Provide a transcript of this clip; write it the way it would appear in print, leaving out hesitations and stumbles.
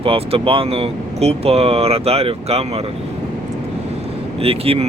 По автобану купа радарів, камер, які